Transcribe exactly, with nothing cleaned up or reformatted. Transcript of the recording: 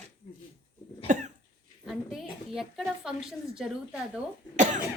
అంటే ఎక్కడ ఫంక్షన్స్ జరుగుతుందో.